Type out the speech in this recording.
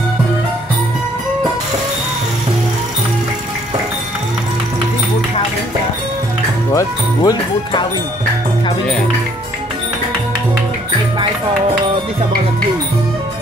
Wood carving, sir. What? Wood? Wood carving. Carving. Yeah. Made by for disability.